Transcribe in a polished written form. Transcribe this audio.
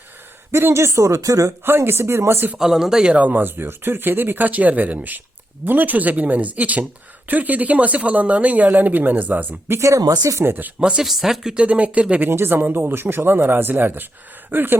Birinci soru türü hangisi bir masif alanında yer almaz diyor. Türkiye'de birkaç yer verilmiş. Bunu çözebilmeniz için Türkiye'deki masif alanlarının yerlerini bilmeniz lazım. Bir kere masif nedir? Masif sert kütle demektir ve birinci zamanda oluşmuş olan arazilerdir. Ülke